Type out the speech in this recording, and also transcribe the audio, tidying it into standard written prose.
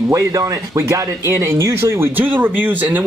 Waited on it, we got it in, and usually we do the reviews and then